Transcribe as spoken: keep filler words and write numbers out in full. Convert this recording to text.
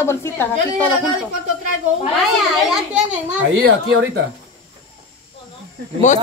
Bolsitas, aquí todo junto. ¿Cuánto traigo? Vaya, ya tienen más. Ahí, aquí ahorita. Vos.